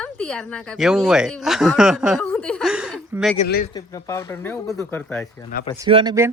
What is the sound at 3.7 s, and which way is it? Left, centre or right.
Speech, centre.